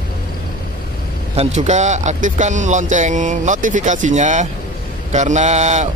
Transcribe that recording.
Dan juga aktifkan lonceng notifikasinya, karena